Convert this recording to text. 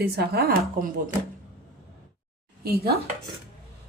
ಸಹ ಹಾಕ್ಕೊಬೋದು. ಈಗ.